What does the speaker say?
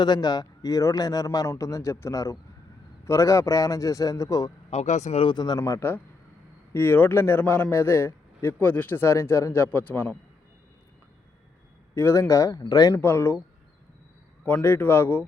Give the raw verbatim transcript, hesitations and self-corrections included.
విధంగా ఈ రోడ్ల నిర్మాణం ఉంటుందని చెప్తున్నారు. త్వరగా ప్రయాణం చేసేందుకు అవకాశం కలుగుతుందన్నమాట. ఈ రోడ్ల నిర్మాణం మీదే ఎక్కువ దృష్టి సారించారని చెప్పొచ్చు మనం. ఈ విధంగా డ్రైన్ పనులు, కొండవీటి వాగు.